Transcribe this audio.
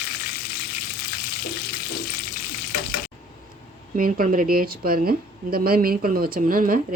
மீன் குழம்பு ரெடி ஆகிடுச்சு பாருங்கள். இந்த மாதிரி மீன் குழம்பு வச்சோம்னா நம்ம